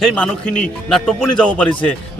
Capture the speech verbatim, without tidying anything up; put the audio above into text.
সেই মানুহখিনি না টোপনি যাব পাৰিছে।